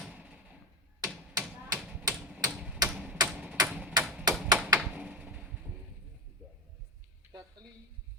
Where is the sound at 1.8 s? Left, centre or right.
Centre.